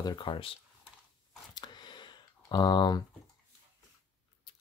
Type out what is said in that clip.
Other cars.